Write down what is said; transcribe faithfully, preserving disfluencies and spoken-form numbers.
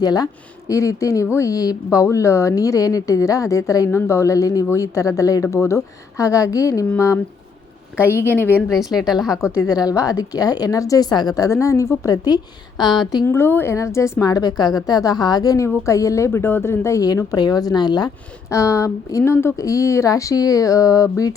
ಇದೆಯಲ್ಲ, ಈ ರೀತಿ ನೀವು ಈ ಬೌಲ್ ನೀರು ಏನಿಟ್ಟಿದ್ದೀರಾ ಅದೇ ಥರ ಇನ್ನೊಂದು ಬೌಲಲ್ಲಿ ನೀವು ಈ ಥರದ್ದೆಲ್ಲ ಇಡ್ಬೋದು. ಹಾಗಾಗಿ ನಿಮ್ಮ ಕೈಗೆ ನೀವೇನು ಬ್ರೇಸ್ಲೆಟೆಲ್ಲ ಹಾಕೋತಿದ್ದೀರಲ್ವ, ಅದಕ್ಕೆ ಎನರ್ಜೈಸ್ ಆಗುತ್ತೆ. ಅದನ್ನು ನೀವು ಪ್ರತಿ ತಿಂಗಳು ಎನರ್ಜೈಸ್ ಮಾಡಬೇಕಾಗತ್ತೆ. ಅದು ಹಾಗೆ ನೀವು ಕೈಯಲ್ಲೇ ಬಿಡೋದ್ರಿಂದ ಏನೂ ಪ್ರಯೋಜನ ಇಲ್ಲ. ಇನ್ನೊಂದು ಈ ರಾಶಿ ಬೀಡ್ಸ್.